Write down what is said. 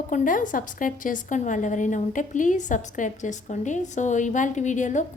తప్పకుండా సబ్స్క్రైబ్ చేసుకొని వాళ్ళు ఎవరైనా ఉంటే ప్లీజ్ సబ్స్క్రైబ్ చేసుకోండి. సో ఇవాళ వీడియోలో